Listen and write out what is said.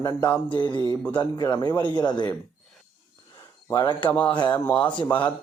12ஆம் தேதி புதன்கிழமை வருகிறது. வழக்கமாக மாசி மகத்.